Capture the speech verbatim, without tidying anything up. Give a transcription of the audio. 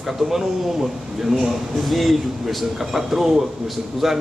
Ficar tomando uma, vendo um, um vídeo, conversando com a patroa, conversando com os amigos.